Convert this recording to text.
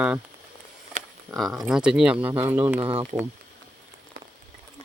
น่าจะเงียบนะทางนู้นนะครับผม